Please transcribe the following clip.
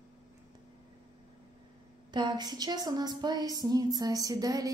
Так, сейчас у нас поясница, седалищный.